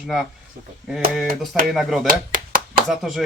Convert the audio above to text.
Dostaje nagrodę za to, że